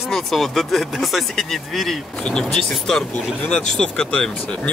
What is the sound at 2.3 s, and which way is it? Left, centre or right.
Speech, centre.